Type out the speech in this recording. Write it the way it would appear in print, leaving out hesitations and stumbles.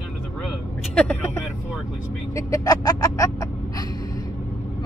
Under the rug, you know, metaphorically speaking.